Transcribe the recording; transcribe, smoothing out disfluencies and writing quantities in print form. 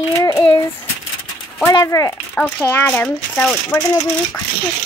Here is whatever. Okay, Adam. So we're gonna do the Christmas.